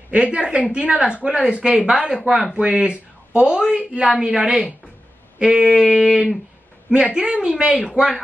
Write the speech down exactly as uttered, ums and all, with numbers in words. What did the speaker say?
Es de Argentina la escuela de skate. Vale, Juan, pues hoy la miraré. Eh, mira, tiene mi mail, Juan.